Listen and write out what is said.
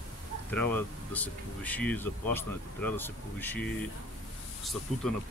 Трябва да се повиши заплащането, трябва да се повиши статута на